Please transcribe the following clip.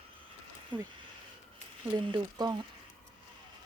อุ้ย ลืมดูกล้อง